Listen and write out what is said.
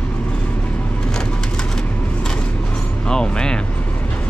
Oh man.